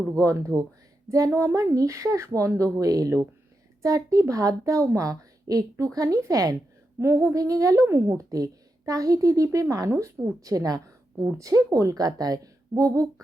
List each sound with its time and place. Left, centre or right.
0.1 s a woman's voice: right
7.0 s a woman's voice: right
7.8 s a woman's voice: right